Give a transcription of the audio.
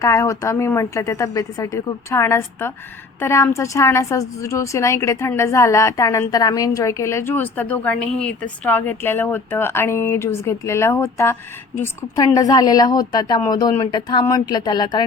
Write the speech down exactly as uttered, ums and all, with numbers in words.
काय होतं. मी म्हटलं ते तब्येतीसाठी खूप छान असतं. तर आमचा छान असा ज्यूस ना इकडे थंड झाला. त्यानंतर आम्ही एन्जॉय केलं ज्यूस. तर दोघांनीही इथं स्ट्रॉ घेतलेलं होतं आणि ज्यूस घेतलेला होता. ज्यूस खूप थंड झालेला होता, त्यामुळे दोन मिनटं थांब म्हटलं त्याला, कारण.